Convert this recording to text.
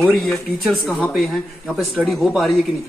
हो रही है, टीचर्स कहाँ पे हैं, यहाँ पे स्टडी हो पा रही है कि नहीं।